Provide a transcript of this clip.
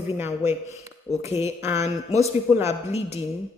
Even aware, okay? And most people are bleeding.